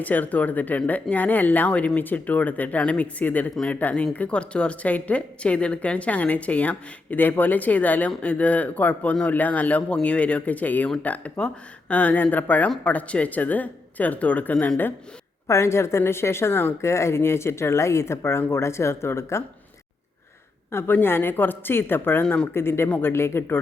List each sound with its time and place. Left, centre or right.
0.0 s a woman's voice: left
15.4 s a woman's voice: left
20.7 s speech: left